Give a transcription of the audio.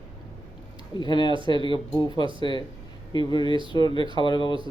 এখানে আছে এদিকে বুফ আছে, বিভিন্ন রেস্টুরেন্টে খাবারের ব্যবস্থা।